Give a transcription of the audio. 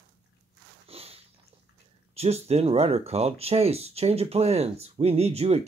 Just then, Ryder called, "Chase, change of plans. We need you at